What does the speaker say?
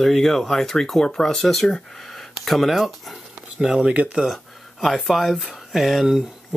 There you go, i3 core processor coming out. So now let me get the i5 and